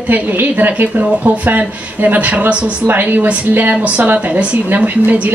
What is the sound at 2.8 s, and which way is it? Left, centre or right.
Speech, right.